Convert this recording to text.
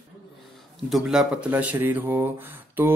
दुबला पतला शरीर हो तो।